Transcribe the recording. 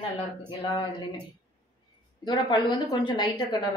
நல்லா இருக்கும் எல்லா இதுலேயுமே. இதோட பல்லு வந்து கொஞ்சம் லைட்டாக கலர்.